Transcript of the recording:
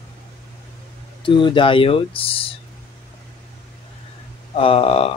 Two diodes.